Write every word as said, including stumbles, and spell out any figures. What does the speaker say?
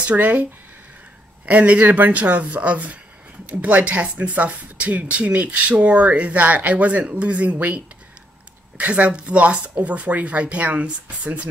Yesterday, and they did a bunch of, of blood tests and stuff to, to make sure that I wasn't losing weight, because I've lost over forty-five pounds since.